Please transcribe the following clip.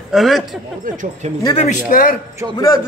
Evet. O da çok temiz Ne adam ya. demişler? Çok Murat.